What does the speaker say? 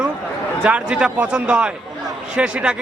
যার যেটা পছন্দ হয় সে সেটা।